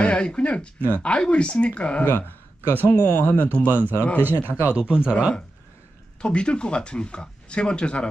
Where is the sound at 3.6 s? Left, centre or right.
Right.